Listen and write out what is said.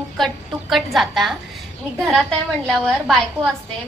Cut to cut जाता. आणि घरात आहे म्हणल्यावर बायको असते.